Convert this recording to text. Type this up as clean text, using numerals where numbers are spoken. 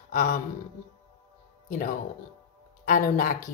You know, Anunnaki.